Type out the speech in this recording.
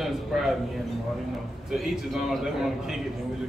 Doesn't surprise me anymore, you know. To each his own. If they want to kick it, then we just.